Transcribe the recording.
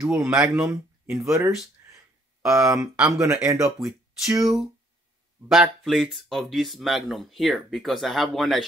Dual Magnum inverters. I'm gonna end up with two back plates of this Magnum here because I have one I